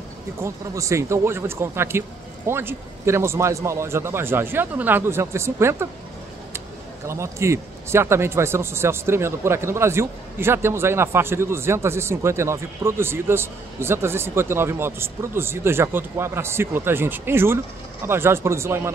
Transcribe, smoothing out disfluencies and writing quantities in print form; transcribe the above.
E conto para você. Então hoje eu vou te contar aqui onde teremos mais uma loja da Bajaj. E a Dominar 250, aquela moto que certamente vai ser um sucesso tremendo por aqui no Brasil. E já temos aí na faixa de 259 produzidas, 259 motos produzidas de acordo com a Abraciclo, tá, gente? Em julho, a Bajaj produziu lá em